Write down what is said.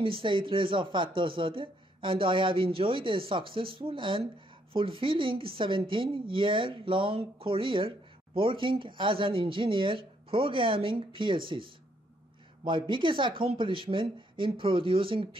is Said Reza Fattahzadeh, and I have enjoyed a successful and fulfilling 17-year-long career working as an engineer programming PLCs. My biggest accomplishment in producing